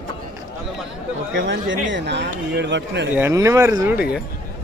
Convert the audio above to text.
ఒకే మనిషి ఎన్ని? 4, 7 పట్టుకున్నాడు. ఎన్ని మరి చూడు.